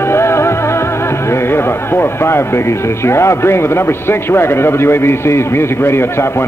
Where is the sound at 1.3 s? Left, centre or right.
Left.